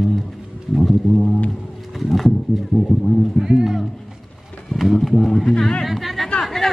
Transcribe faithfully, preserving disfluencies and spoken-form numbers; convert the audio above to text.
Menguasai bola, mengatur tempo permainan tentunya. Bagaimana masih.